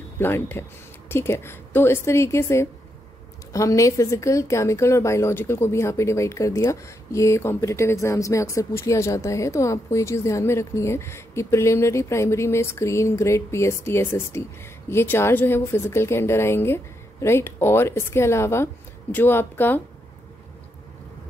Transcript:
Plant है, ठीक है। तो इस तरीके से हमने फिजिकल, केमिकल और बायोलॉजिकल को भी यहाँ पे डिवाइड कर दिया। ये कॉम्पिटिटिव एग्जाम्स में अक्सर पूछ लिया जाता है, तो आपको ये चीज़ ध्यान में रखनी है कि प्रिलिमिनरी, प्राइमरी में screen, grid, PST, SST, ये चार जो है वो फिजिकल के अंडर आएंगे, राइट। और इसके अलावा जो आपका